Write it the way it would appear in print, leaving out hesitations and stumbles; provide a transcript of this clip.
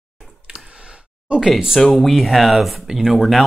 Okay, so we have, you know, we're now